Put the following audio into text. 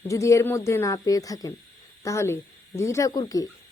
যদি এর মধ্যে না পেয়ে থাকেন, তাহলে দিদি ঠাকুরকে।